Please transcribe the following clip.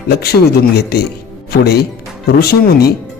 लक्ष वेधून घेते. पुढे ऋषीमुनी.